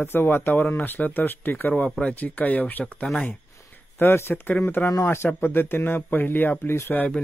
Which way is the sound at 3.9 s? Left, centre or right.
Left.